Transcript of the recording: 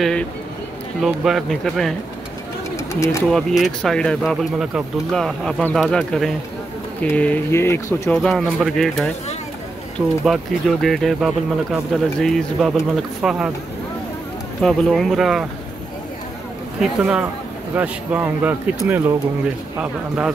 लोग बाहर निकल रहे हैं। ये तो अभी एक साइड है बाबुल मलक अब्दुल्ला, आप अंदाज़ा करें कि ये 114 नंबर गेट है, तो बाकी जो गेट है बाबुल मलक अब्दुल अज़ीज़, बाबुल मलक फ़हद, बाबुल उमरा, कितना रश वहाँ होगा, कितने लोग होंगे, आप अंदाज़ा।